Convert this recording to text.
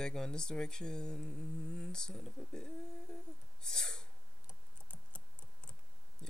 I go in this direction? Son of a bitch.